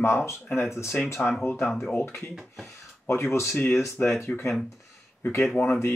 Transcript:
Mouse and at the same time hold down the Alt key, what you will see is that you get one of these.